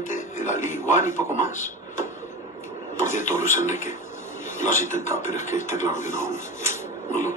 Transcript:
La Ligue One y poco más. Por cierto, Luis Enrique, lo has intentado, pero es que está claro que no lo.